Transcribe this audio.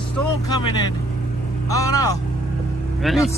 Storm coming in. Oh no. Really?